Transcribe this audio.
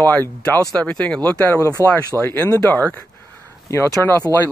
I doused everything and looked at it with a flashlight in the dark, you know, turned off the light.